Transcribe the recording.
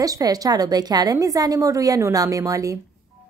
فرچه رو به کره می‌زنیم و روی نونا میمالیم.